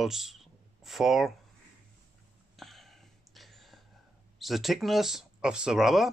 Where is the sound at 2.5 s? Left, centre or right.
Centre.